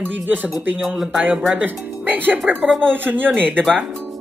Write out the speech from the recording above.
Video, sagutin niyo ang Lontayao Brothers. Men, syempre promotion yun eh, di ba?